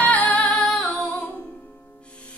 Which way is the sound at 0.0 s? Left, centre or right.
Left.